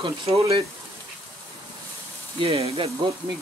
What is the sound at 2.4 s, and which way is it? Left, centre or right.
Speech, right.